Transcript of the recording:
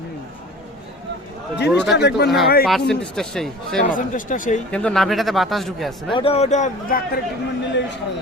জিনিসটা দেখবেন না ভাই, পার্সেন্টেজটা সেই সেই মতো। পার্সেন্টেজটা সেই। কিন্তু নাভিটাতে বাতাস ঢুকে আছে না? ওটা ডাক্তারের ট্রিটমেন্ট নিলেই সারা।